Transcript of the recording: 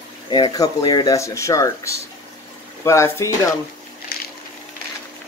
and a couple iridescent sharks. But I feed them.